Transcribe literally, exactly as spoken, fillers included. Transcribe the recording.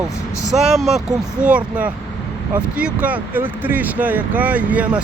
Сама комфортна автівка електрична, яка є на.